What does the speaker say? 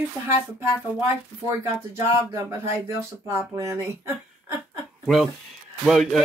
Used to have a pack of wipes before he got the job done, but hey, they'll supply plenty. Well,